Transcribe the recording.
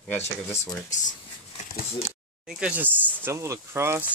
I gotta check if this works. I think I just stumbled across.